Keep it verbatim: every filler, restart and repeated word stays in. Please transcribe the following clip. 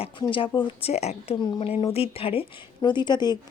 এখন যাব হচ্ছে একদম মানে নদীর ধারে, নদীটা দেখব।